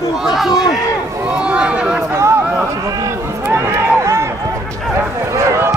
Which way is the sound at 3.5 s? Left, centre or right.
Right.